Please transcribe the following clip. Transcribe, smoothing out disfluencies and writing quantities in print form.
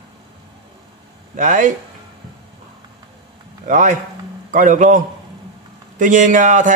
Đấy. Rồi, coi được luôn. Tuy nhiên theo.